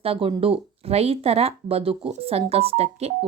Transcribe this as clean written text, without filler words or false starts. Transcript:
ಗೊಂಡು ರೈತರ ಬದುಕು ಸಂಕಷ್ಟಕ್ಕೆ.